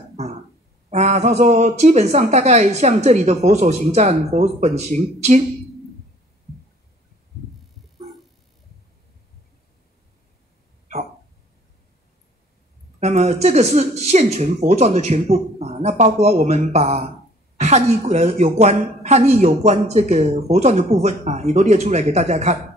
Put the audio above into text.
啊，他说基本上大概像这里的佛所行赞、佛本行经。好，那么这个是现存佛传的全部啊，那包括我们把汉译有关这个佛传的部分啊，也都列出来给大家看。